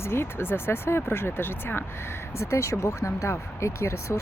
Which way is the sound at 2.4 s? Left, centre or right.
Left.